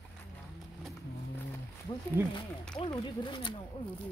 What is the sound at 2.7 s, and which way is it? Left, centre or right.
Speech, centre.